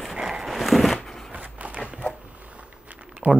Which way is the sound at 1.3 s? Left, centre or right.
Right.